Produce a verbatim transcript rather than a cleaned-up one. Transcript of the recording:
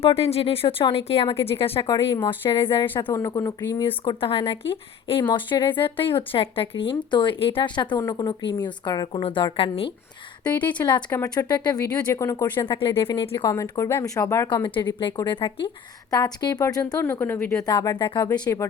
Important জিনিস হচ্ছে, অনেকেই আমাকে জিজ্ঞাসা করে এই ময়শ্চারাইজারের সাথে অন্য কোনো ক্রিম ইউজ করতে হয় নাকি। এই ময়শ্চারাইজারটাই হচ্ছে একটা ক্রিম, তো এটার সাথে অন্য কোনো ক্রিম ইউজ করার কোনো দরকার নেই। তো এটাই ছিল আজকে আমার ছোট্ট একটা ভিডিও। যে কোনো কোশ্চেন থাকলে ডেফিনেটলি কমেন্ট করবে, আমি সবার কমেন্টে রিপ্লাই করে থাকি। তো আজকে এই পর্যন্ত, অন্য কোনো ভিডিওতে আবার দেখা হবে, সেই পর্যন্ত।